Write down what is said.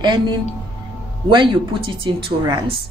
Earning when you put it into rands.